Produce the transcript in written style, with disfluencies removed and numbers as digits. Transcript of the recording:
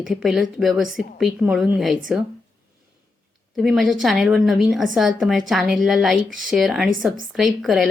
इथे पहिलं व्यवस्थित पीठ मळून घ्यायचं. तुम्ही माझ्या चॅनेलवर नवीन असाल तर माझ्या चॅनेलला लाईक, शेअर आणि सबस्क्राईब करायला.